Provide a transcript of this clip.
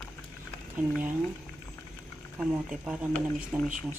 Kanyang kamote para manamis-namis yung